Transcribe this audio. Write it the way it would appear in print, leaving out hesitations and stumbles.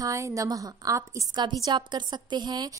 नमः, आप इसका भी जाप कर सकते हैं।